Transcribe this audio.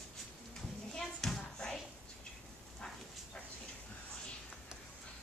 And your hands come up, right? Not you, sorry.